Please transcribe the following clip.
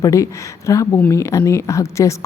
పడి రా భూమి అని హగ్ చేసుకో.